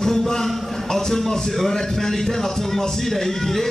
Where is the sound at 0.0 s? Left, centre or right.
Centre.